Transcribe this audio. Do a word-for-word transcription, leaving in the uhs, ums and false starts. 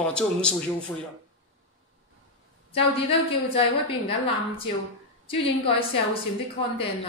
就毋使后悔了。就知道叫仔会俾人家揽照，就应该小心啲看电。